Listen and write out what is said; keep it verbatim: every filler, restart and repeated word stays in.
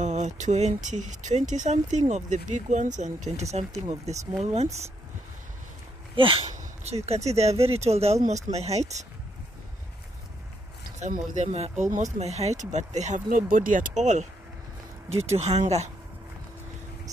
Uh, twenty, twenty something of the big ones and twenty something of the small ones. Yeah, so you can see they are very tall. They're almost my height. Some of them are almost my height, but they have no body at all due to hunger.